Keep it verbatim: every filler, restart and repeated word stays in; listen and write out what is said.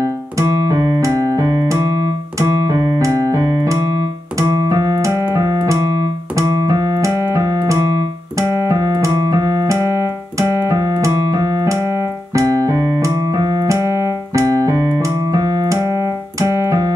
(no speech)